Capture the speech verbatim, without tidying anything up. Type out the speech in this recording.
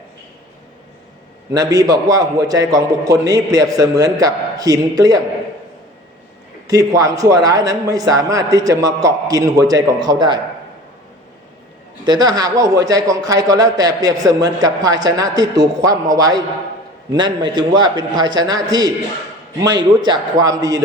นบีบอกว่าหัวใจของบุคคลนี้เปรียบเสมือนกับหินเกลี้ยง ที่ความชั่วร้ายนั้นไม่สามารถที่จะมาเกาะกินหัวใจของเขาได้ แต่ถ้าหากว่าหัวใจของใครก็แล้วแต่เปรียบเสมือนกับภาชนะที่ถูกคว่ำเอาไว้ นั่นหมายถึงว่าเป็นภาชนะที่ไม่รู้จักความดี